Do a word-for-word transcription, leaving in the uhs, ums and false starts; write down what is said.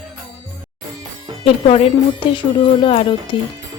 এর পরের মুহূর্তে শুরু হলো আরতি।